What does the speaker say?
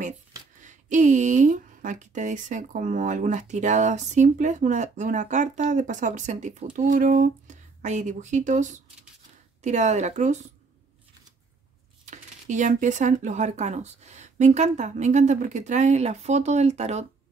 Y aquí te dice como algunas tiradas simples de una carta de pasado, presente y futuro. Hay dibujitos, tirada de la cruz. Y ya empiezan los arcanos. Me encanta, me encanta porque trae la foto del tarot.